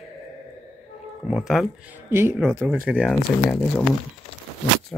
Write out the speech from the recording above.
Como tal. Y lo otro que quería enseñarles o mostrar.